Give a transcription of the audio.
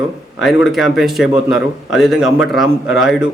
ఆయన కూడా క్యాంపెయిన్స్ చేయబోతున్నారు. అదేవిధంగా అంబటి రాయుడు.